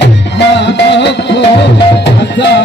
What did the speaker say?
हाँ।